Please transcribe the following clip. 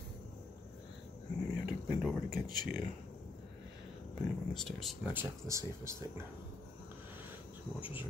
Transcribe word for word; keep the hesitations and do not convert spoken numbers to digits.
And then you have to bend over to get you. Bend over on the stairs. Not exactly the safest thing. So we'll just